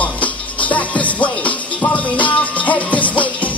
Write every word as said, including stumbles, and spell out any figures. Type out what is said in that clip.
Back this way, follow me now, head this way.